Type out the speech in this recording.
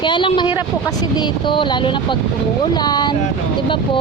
Kaya lang mahirap po kasi dito, lalo na pag umuulan, 'di ba po?